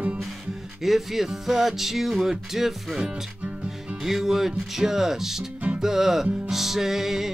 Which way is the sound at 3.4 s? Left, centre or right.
Right.